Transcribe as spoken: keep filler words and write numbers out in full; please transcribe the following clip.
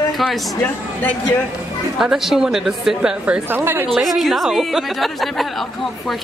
Of course. Yeah, thank you. I thought she wanted to sip at first. I was like, lady, no. Me, my daughter's never had alcohol before.